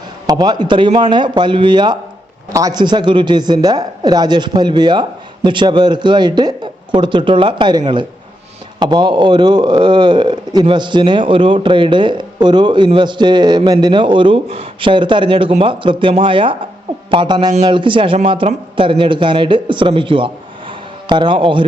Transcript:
അപ്പോൾ ഇത്രയുമാണ് പൽവിയ ആക്സിസ് സെക്യൂരിറ്റീസിന്റെ രാജേഷ് പൽവിയ നിക്ഷേപകർക്കായിട്ട് കൊടുത്തിട്ടുള്ള കാര്യങ്ങൾ. അപ്പോൾ ഒരു ഇൻവെസ്റ്റിന് ഒരു ട്രേഡ്, ഒരു ഇൻവെസ്റ്റ്മെൻറ്റിന് ഒരു ഷെയർ തിരഞ്ഞെടുക്കുമ്പോൾ കൃത്യമായ പഠനങ്ങൾക്ക് ശേഷം മാത്രം തിരഞ്ഞെടുക്കാനായിട്ട് ശ്രമിക്കുക. കാരണം ഓഹരി